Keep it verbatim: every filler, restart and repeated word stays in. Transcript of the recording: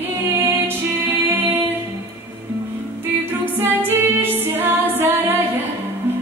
Вечер, ты вдруг садишься за рояль.